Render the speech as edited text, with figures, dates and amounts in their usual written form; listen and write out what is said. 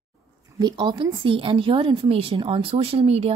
We often see and hear information on social media.